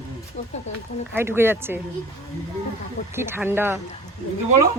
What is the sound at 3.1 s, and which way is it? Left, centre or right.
Speech, centre.